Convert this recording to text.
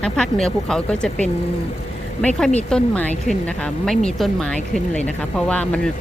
ทางภาคเหนือภูเขาก็จะเป็น ไม่ค่อยมีต้นไม้ขึ้นนะคะ ไม่มีต้นไม้ขึ้นเลยนะคะ เพราะว่ามัน